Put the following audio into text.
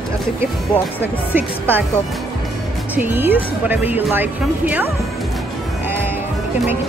As a gift box, like a 6-pack of teas, whatever you like from here, and you can make it.